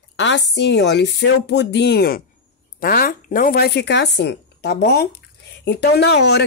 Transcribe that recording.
Assim, olha, felpudinho, tá? Não vai ficar assim, tá bom? Então, na hora